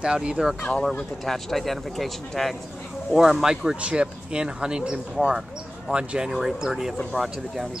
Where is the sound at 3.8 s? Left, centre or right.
Centre.